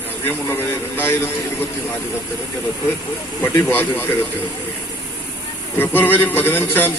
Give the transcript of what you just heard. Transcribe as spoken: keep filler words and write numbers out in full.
പ്രിയമുള്ളവരെ, രണ്ടായിരത്തി ഇരുപത്തിനാലിലെ തെരഞ്ഞെടുപ്പ് പടിവാതിൽക്കലെത്തി. ഫെബ്രുവരി പതിനഞ്ചാം.